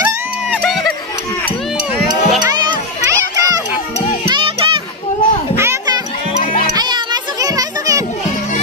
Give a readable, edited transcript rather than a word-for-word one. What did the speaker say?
Ayo, ayo Kak. Ayo Kak. Ayo Kak. Ayo masukin, masukin.